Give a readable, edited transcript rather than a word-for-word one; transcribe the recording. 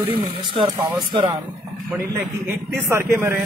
Minister पावसकरान म्हणिल्लें की 31 तारखे मेरेन.